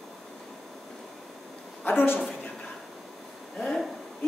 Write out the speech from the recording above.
Adon so fede acá. ¿Eh?